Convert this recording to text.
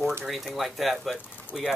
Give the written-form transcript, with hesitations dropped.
Or anything like that, but we got.